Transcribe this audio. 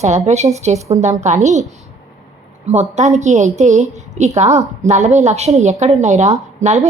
Celebrations చేసుకుందాం. కానీ మొత్తానికి అయితే ఇక 40 లక్షలు ఎక్కడున్నాయిరా? 40